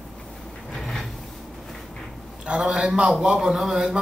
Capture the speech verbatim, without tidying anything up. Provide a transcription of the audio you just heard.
Ahora me veis más guapo, ¿no? Me veis más.